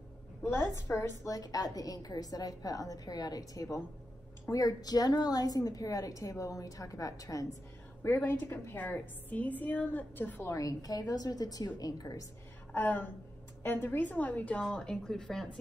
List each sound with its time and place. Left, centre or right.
0.5 s a woman's voice: left
1.2 s a woman's voice: left
8.0 s a woman's voice: left
10.4 s a woman's voice: left
12.7 s a woman's voice: left; by 15.4 s centre